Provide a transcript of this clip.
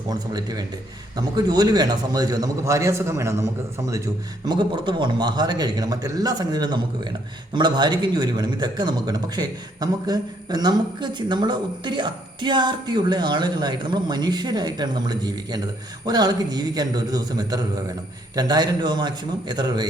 Responsibility വേണ്ടേ? നമുക്ക് ജോലി വേണം, സമ്മതിച്ചു. നമുക്ക് ഭാര്യാസുഖം വേണം, നമുക്ക് സമ്മതിച്ചു. നമുക്ക് പുറത്ത് പോകണം, ആഹാരം കഴിക്കണം, മറ്റെല്ലാ സംഗതികളും നമുക്ക് വേണം. നമ്മുടെ ഭാര്യയ്ക്കും ജോലി വേണം, ഇതൊക്കെ നമുക്ക് വേണം. പക്ഷേ നമ്മൾ ഒത്തിരി അത്യാർത്തിയുള്ള ആളുകളായിട്ട്, നമ്മൾ മനുഷ്യരായിട്ടാണ് നമ്മൾ ജീവിക്കേണ്ടത്. ഒരാൾക്ക് ജീവിക്കാനായിട്ട് ഒരു ദിവസം എത്ര രൂപ വേണം? 2000 രൂപ മാക്സിമം. എത്ര രൂപ?